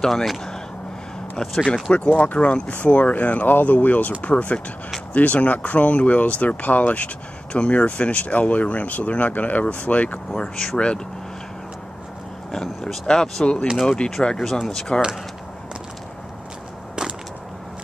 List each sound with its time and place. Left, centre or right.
0.0 s speech: centre
1.6 s speech: left
10.5 s speech: centre
12.4 s speech: centre